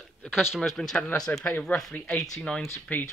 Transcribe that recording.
The customer's been telling us they pay roughly 89p to